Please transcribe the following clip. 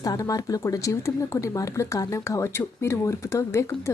స్థాన మార్పులు కూడా జీవితంలో కొన్ని మార్పులకు కారణం కావచ్చు. మీరు ఓర్పుతో, వివేకంతో.